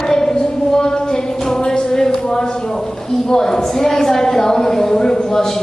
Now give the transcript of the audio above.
때 무승부가 되는 경우의 수를 구하시오. 2번 3명이서 할 때 나오는 경우를 구하시오.